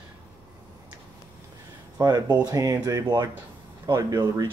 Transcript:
If I had both hands able, I'd probably be able to reach.